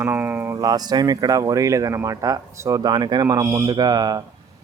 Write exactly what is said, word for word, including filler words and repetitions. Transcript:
మనం last time ఇక్కడ వరియలేదన్నమాట. So దానికని మనం ముందుగా.